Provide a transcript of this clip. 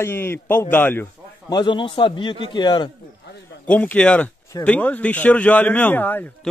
Em pau d'alho, mas eu não sabia o que que era. Como que era? Cheiroso, tem cheiro de alho mesmo? De alho.